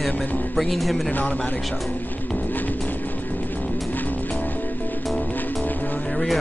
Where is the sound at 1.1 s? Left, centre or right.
Left.